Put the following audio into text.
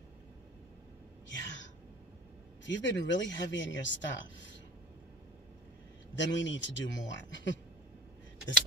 Yeah. If you've been really heavy in your stuff, then we need to do more. This